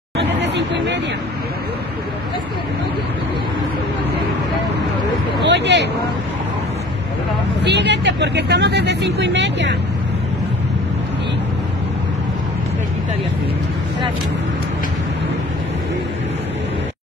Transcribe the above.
Desde 5:30. Oye, síguete porque estamos desde 5:30. Gracias.